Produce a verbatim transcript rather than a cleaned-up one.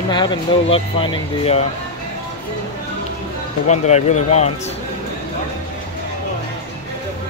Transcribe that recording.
I'm having no luck finding the uh, the one that I really want.